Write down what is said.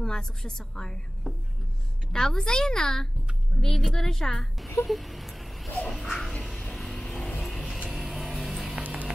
Pumasok siya sa car. Tapos, ayan na. Baby ko na siya.